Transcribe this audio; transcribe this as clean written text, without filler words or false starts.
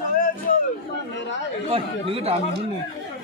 Oi, nügü da mi hunu.